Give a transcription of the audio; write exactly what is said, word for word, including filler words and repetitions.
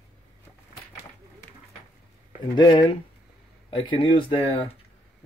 And then I can use the